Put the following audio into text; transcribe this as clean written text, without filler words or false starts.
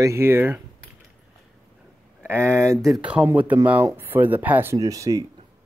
Right here, and did come with the mount for the passenger seat.